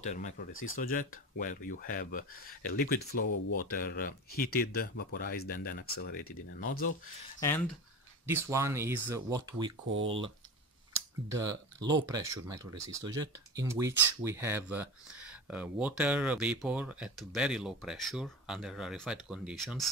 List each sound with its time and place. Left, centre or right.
0.0 s speech: centre
0.5 s speech: left
0.7 s speech: left
7.3 s speech: centre
8.3 s speech: centre